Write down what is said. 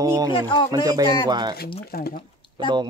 นี่เลือดออกเลย มันจะแบนกว่า ตายครับ กระดอง